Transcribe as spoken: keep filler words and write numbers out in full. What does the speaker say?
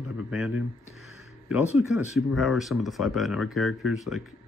Type of banding. It also kind of superpowers some of the Fight by the Number characters, like.